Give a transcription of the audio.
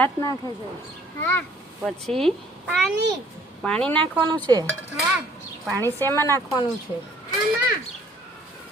ભાત નાખે છે? હા. પછી? પાણી. પાણી નાખવાનું છે? હા. પાણી શેમાં નાખવાનું છે? આમાં.